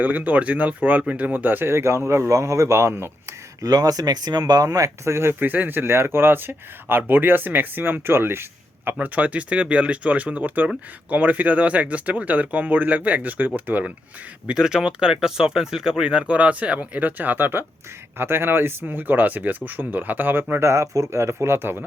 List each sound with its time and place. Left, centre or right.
0.0 s speech: right
3.6 s speech: right
5.0 s speech: right
9.0 s speech: right
14.4 s speech: centre; by 20.7 s right
20.7 s speech: right